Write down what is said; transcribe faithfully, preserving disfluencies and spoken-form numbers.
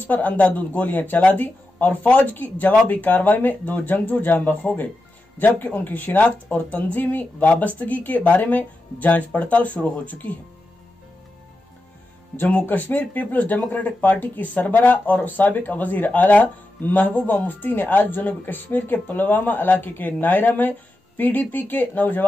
पर अंधाधुंध गोलियां चला दी और फौज की जवाबी कार्रवाई में दो जंगजू जाँ बहक हो गए, जबकि उनकी शिनाख्त और तंजीमी वाबस्तगी के बारे में जांच पड़ताल शुरू हो चुकी है। Jammu Kashmir peoples democratic party की सरबराह और साबिक वजीर आला महबूबा मुफ्ती ने आज जनूबी कश्मीर के पुलवामा इलाके के नायरा में P D P के नौजवान।